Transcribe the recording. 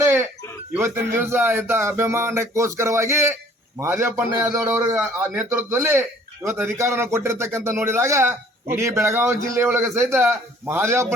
ಇವತ್ತಿನ ದಿವಸ ಇಂಥ ಅಭಿಮಾನಕ್ಕೋಸ್ಕರವಾಗಿ ಮಹಾದೇವಪ್ಪಣ್ಣ ಯಾದವ್ ಅವರ ಆ ನೇತೃತ್ವದಲ್ಲಿ ಇವತ್ತು ಅಧಿಕಾರನ ಕೊಟ್ಟಿರ್ತಕ್ಕಂಥ ನೋಡಿದಾಗ ಇಡೀ ಬೆಳಗಾವಿ ಜಿಲ್ಲೆಯೊಳಗೆ ಸಹಿತ ಮಹಾದೇವಪ್ಪ.